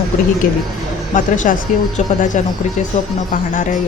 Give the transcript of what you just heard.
नोकरीही केली. मात्र शासकीय उच्चपदाच्या नोकरीचे स्वप्न पाहणाऱ्या.